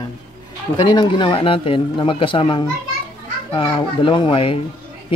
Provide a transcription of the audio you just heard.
Yung kaninang ginawa natin na magkasamang dalawang wire,